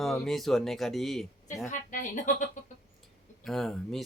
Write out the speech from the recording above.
มีส่วนในคดี จะ นะ พัดได้เนาะ มี